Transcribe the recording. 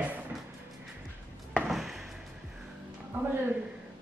How much is it?